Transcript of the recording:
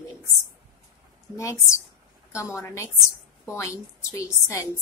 Next, come on a next point 3 cells.